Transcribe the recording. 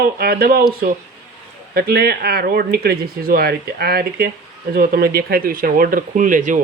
દબાવશો એટલે આ રોડ નીકળી જશે. જો આ રીતે જો તમને દેખાતું છે, હોલ્ડર ખુલ્લે જેવો.